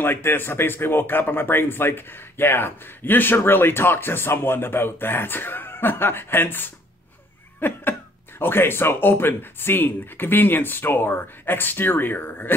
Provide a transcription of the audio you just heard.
Like this, I basically woke up and my brain's like, yeah, you should really talk to someone about that. Hence. Okay, so open scene, convenience store, exterior.